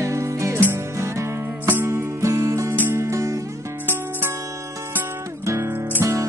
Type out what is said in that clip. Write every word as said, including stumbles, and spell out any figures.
And feel alive.